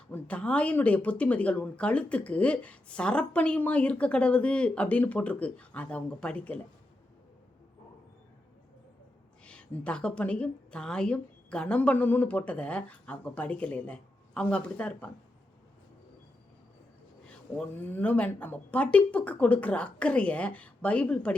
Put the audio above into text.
உன் தாயினுடைய புத்திமதிகள் உன் கழுத்துக்கு சரப்பணியுமா இருக்க கடவுது அப்படின்னு போட்டிருக்கு. அதை அவங்க படிக்கலை. உன் தகப்பனையும் தாயும் கனம் பண்ணணும்னு போட்டதை அவங்க படிக்கலையில. அவங்க அப்படித்தான் இருப்பாங்க. ஒன்றும் வேணாம். நம்ம படிப்புக்கு கொடுக்குற அக்கறையை பைபிள்.